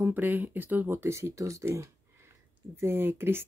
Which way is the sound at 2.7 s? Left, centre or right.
Right.